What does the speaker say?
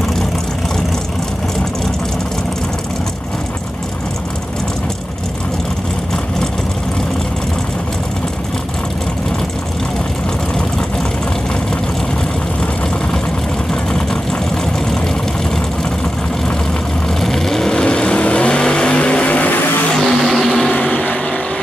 (no speech)